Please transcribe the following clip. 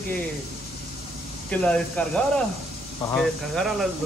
Que la descargara. Ajá. Que descargara.